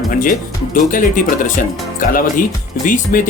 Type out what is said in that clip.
म्हणजे डोकॅलिटी प्रदर्शन. कालावधी 20 मे.